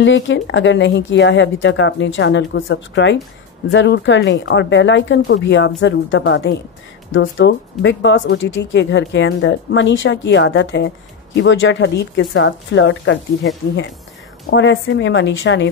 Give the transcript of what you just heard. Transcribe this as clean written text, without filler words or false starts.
लेकिन अगर नहीं किया है अभी तक आपने चैनल को सब्सक्राइब ज़रूर कर लें और बेल आइकन को भी आप ज़रूर दबा दें। दोस्तों, big boss OTT के घर के अंदर मनीषा की आदत है कि वो जट हदीद के साथ फ्लर्ट करती रहती हैं और ऐसे में मनीषा ने